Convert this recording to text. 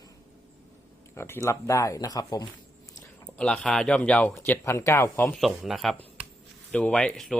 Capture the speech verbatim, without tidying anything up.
เอาที่รับได้นะครับผม ราคาย่อมเยา เจ็ดพันเก้าร้อย พร้อมส่งนะครับ ดูไว้